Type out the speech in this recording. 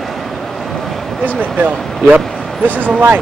Isn't it, Bill? Yep. This is a light.